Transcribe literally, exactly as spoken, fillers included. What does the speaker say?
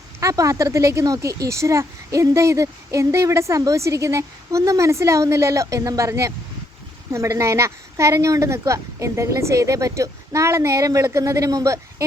ആ പാത്രത്തിലേക്ക് നോക്കി, ഈശ്വര, എന്താ ഇത്, എന്താ ഇവിടെ സംഭവിച്ചിരിക്കുന്നേ, ഒന്നും മനസ്സിലാവുന്നില്ലല്ലോ എന്നും പറഞ്ഞ് നമ്മുടെ നയന കരഞ്ഞുകൊണ്ട് നിൽക്കുക. എന്തെങ്കിലും ചെയ്തേ പറ്റൂ, നാളെ നേരം വെളുക്കുന്നതിന് മുമ്പ്.